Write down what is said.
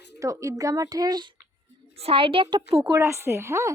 তো ঈদগাহ মাঠের সাইডে একটা পুকুর আছে, হ্যাঁ।